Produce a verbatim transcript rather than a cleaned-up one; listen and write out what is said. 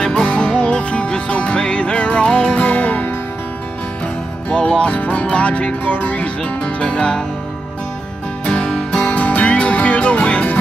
Liberal fools who disobey their own rules, while lost from logic or reason to die. Do you hear the winds?